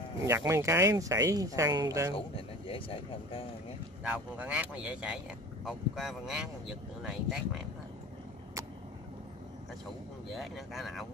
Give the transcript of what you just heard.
Giặt mấy cái nó sảy xăng tên. Sủ này nó dễ sảy hơn cái ngát. Đâu con cá ngát nó dễ sảy. Con cá ngát con giật cái này tét mép hết. Cá sủ cũng dễ nữa, cá nào.